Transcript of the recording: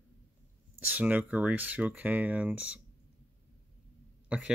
Sunoco race fuel cans. I can't.